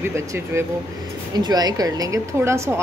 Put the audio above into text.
भी बच्चे जो है वो इंजॉय कर लेंगे। थोड़ा सा।